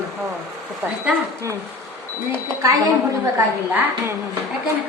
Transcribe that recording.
ಓ, super. ಆಯ್ತಾ? ಇದಕ್ಕೆ ಕಾಯಿ ಏನು ಹುರಿಬೇಕಾಗಿಲ್ಲ. ಯಾಕೆಂದ್ರೆ.